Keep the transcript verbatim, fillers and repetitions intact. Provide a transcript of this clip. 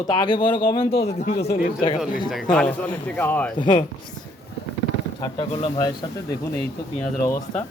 তো আগে পরে কমেন তো তিনশো চল্লিশ টাকা। চল্লিশ টাকা, খালি চল্লিশ টাকা হয়। ঠাট্টা করলাম ভাইয়ের সাথে। দেখুন এই তো পেঁয়াজের অবস্থা।